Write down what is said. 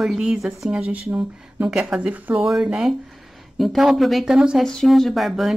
Lisa, assim, a gente não quer fazer flor, né? Então, aproveitando os restinhos de barbante